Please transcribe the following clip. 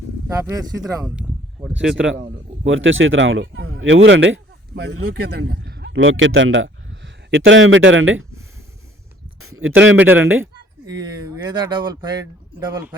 నా పేరు సీతారాములు. వర్తే సీతారాములు. ఏ ఊరండి? మాది లోకేతండ. లోకేతండ. ఇత్తనం ఏం పెట్టారండి? ఇత్తనం ఏం పెట్టారండి? ఈ వేద 5555.